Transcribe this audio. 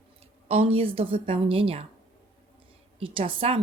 On jest do wypełnienia. I czasami.